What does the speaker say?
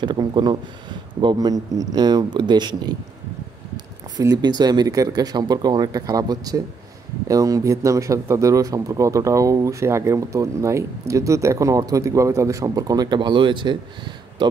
সেরকম কোনো গভর্নমেন্ট দেশ নেই। ফিলিপিন্স ও আমেরিকার সম্পর্ক অনেকটা খারাপ হচ্ছে এবং ভিয়েতনামের সাথে তাদেরও সম্পর্ক অতটাও সে আগের মতো নাই, যেহেতু এখন অর্থনৈতিকভাবে তাদের সম্পর্ক অনেকটা ভালো হয়েছে। তবে।